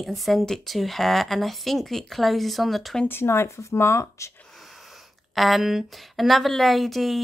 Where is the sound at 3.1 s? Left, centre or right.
Left.